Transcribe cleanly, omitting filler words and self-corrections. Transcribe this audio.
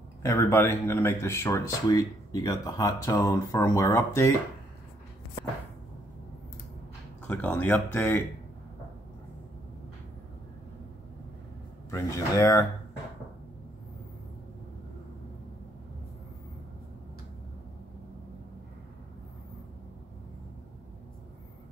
Hey everybody, I'm going to make this short and sweet. You got the Hotone firmware update. Click on the update. Brings you there.